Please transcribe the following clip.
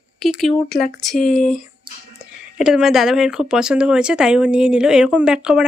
কি কিউট লাগছে। এটা তোমার দাদাভাইয়ের খুব পছন্দ হয়েছে, তাই ও নিয়ে নিল। এরকম ব্যাক কভার।